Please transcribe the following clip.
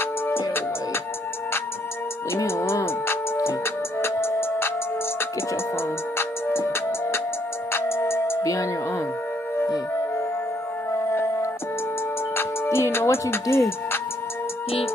Get away. Leave me alone. Get your phone. Be on your own. Yeah. Do you know what you did? He.